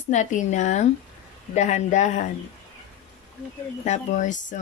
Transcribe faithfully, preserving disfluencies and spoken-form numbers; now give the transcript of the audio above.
Natin ng dahan-dahan. Tapos, so,